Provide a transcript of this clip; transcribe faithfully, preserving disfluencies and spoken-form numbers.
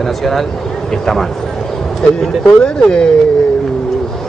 Nacional está mal. El poder eh,